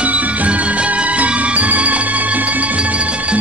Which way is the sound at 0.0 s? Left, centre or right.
Right.